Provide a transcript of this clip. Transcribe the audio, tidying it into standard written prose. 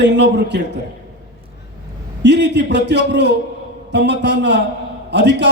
ಇನ್ನೊಬ್ರು ಕೇಳ್ತಾರೆ. ಈ ರೀತಿ ಪ್ರತಿಯೊಬ್ಬರು ತಮ್ಮ ತನ್ನ ಅಧಿಕಾರ.